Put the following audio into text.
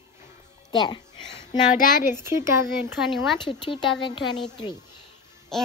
There. Now that is 2021 to 2023.